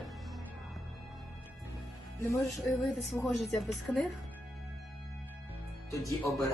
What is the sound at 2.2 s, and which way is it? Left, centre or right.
Speech, centre.